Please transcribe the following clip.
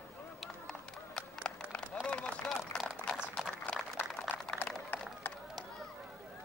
Var ol başkan.